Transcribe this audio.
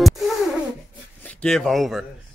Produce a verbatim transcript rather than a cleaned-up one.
Give over.